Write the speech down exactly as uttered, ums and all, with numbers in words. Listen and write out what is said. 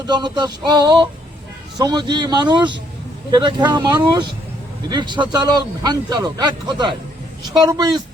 জনতা সহ শ্রমজীবী মানুষ, খেটে খাওয়া মানুষ, রিক্সা চালক, ভ্যান চালক, এক কথায় সর্ব।